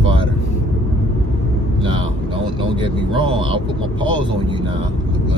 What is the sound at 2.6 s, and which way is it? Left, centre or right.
Vehicle, centre.